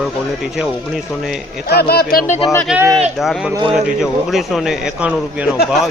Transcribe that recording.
Quality છે, 1991 રૂપિયાનો ભાવ છે. ડાર્બર ક્વોલિટી છે, 1991 રૂપિયાનો ભાવ.